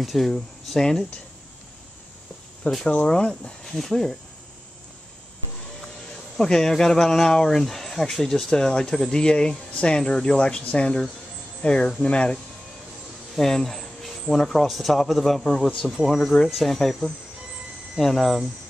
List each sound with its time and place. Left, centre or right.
0.0 s speech: centre
2.9 s speech: centre
3.6 s speech: centre
6.3 s speech: centre
13.4 s cricket: centre
14.3 s speech: centre